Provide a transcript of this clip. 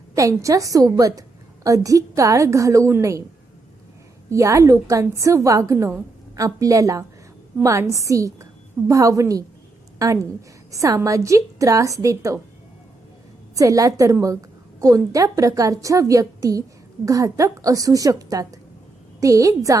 त्यांच्यासोबत अधिक काळ घालवू नये. या लोकांचं वागणं आपल्याला मानसिक, भावनिक आणि सामाजिक त्रास देतं. चला तर मग कोणत्या प्रकारच्या व्यक्ती घातक असू शकतात ते.